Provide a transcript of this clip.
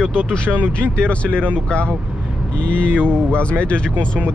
Eu tô tuchando o dia inteiro acelerando o carro e as médias de consumo